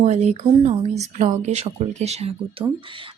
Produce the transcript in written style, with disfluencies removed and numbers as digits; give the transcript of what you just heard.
আলাইকুম, নমিস ব্লগে সকলকে স্বাগতম।